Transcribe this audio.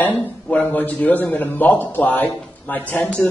Then what I'm going to do is I'm going to multiply my 10 to the